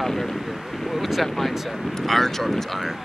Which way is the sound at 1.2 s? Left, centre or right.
Centre.